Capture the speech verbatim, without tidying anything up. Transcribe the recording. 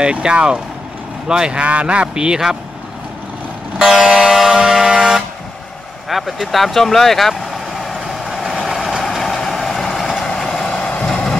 เจ้า ร้อยหาหน้าปีครับ ครับไปติดตามชมเลยครับ